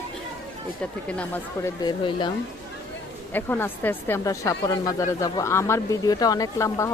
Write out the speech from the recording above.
এটা থেকে নামাজ পড়ে বের হইলাম। এখন আস্তে আস্তে আমরা শাহপরান মাজারে যাব। আমার ভিডিওটা অনেক লম্বা।